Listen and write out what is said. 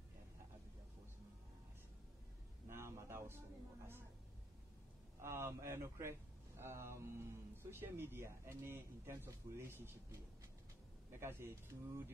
Yɛda abadwafoɔ so nyinaa ase na mada wo so ase. Ɛyɛ nokorɛ, social media ɛne in terms of relationship yɛ mɛka sɛ two.